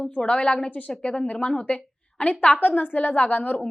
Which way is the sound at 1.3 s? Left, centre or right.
Left.